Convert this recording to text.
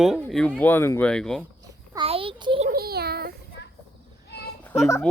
이거 뭐 하는 거야 이거? 바이킹이야. 이거 뭐?